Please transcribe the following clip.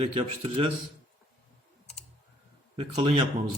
Direkt yapıştıracağız. Ve kalın yapmamız.